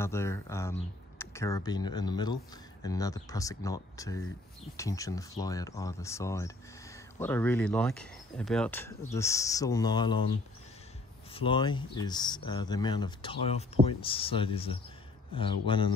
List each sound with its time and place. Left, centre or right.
0.0 s speech: centre
11.3 s speech: centre